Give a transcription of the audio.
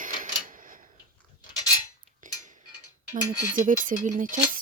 У мене тут з'явився вільний час.